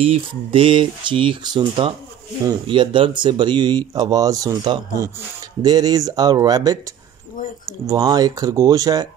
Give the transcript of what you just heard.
दे चीख सुनता हूँ या दर्द से भरी हुई आवाज़ सुनता हूँ। There is a rabbit, वहाँ एक खरगोश है।